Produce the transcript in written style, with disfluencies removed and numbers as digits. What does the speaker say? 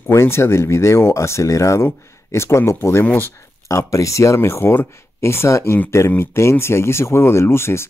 Secuencia del video acelerado es cuando podemos apreciar mejor esa intermitencia y ese juego de luces.